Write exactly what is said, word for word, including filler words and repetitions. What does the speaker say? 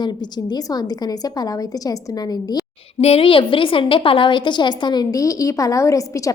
అనిపించింది. సో అందుకనేసి పలావ్ అయితే చేస్తున్నానండి. నేను ఎవ్రీ సండే పలావ్ అయితే చేస్తానండి. ఈ పలావ్ రెసిపీ.